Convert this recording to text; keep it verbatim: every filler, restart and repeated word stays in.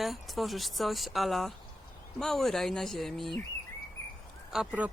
Tworzysz coś a la mały raj na ziemi. A propos.